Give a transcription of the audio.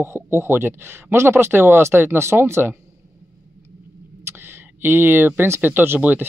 уходит. Можно просто его оставить на солнце. И, в принципе, тот же будет эффект.